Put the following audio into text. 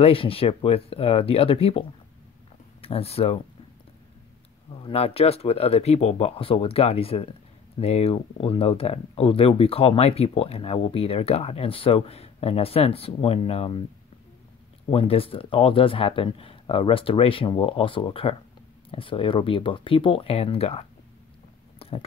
Relationship with the other people. And so, not just with other people, but also with God. He said, they will know that, oh, they will be called my people, and I will be their God. And so, in a sense, when this all does happen, restoration will also occur. And so it'll be both people and God.